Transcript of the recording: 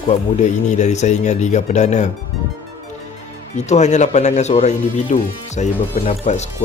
Skuad muda ini dari saingan Liga Perdana. Itu hanyalah pandangan seorang individu. Saya berpendapat skuad